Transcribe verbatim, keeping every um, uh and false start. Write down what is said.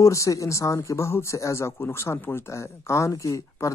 से इंसान के बहुत से अज़ा को नुकसान पहुंचता है। कान के।